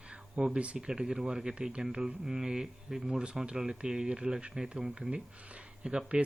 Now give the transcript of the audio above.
OBC category వారికి అయితే general 3 సంవత్సరాలు అయితే ఏజ్ రిలాక్సేషన్ అయితే ఉంటుంది. ఇక పే.